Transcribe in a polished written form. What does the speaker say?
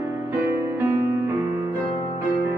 (no speech)